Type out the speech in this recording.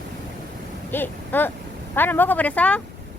바늘 먹어버렸어?